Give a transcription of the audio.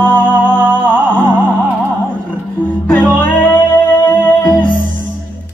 Pero es.